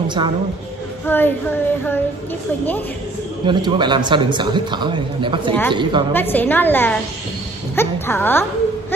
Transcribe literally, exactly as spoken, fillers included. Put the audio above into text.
Không sao đúng không? Hơi hơi hơi chút hơi nhát. Nhưng nói chung các bạn làm sao đừng sợ hít thở hay sao? Để bác sĩ Dạ. chỉ con đó. Bác sĩ nói là hít thở.